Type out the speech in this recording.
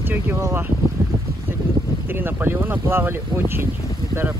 Стегивала. Сегодня три Наполеона плавали очень неторопливо.